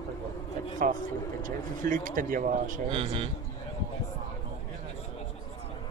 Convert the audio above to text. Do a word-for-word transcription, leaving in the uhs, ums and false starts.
Der kachelt dann schön, verflügt dann die Ware schön. Mhm.